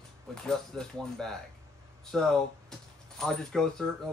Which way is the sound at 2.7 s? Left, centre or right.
Centre.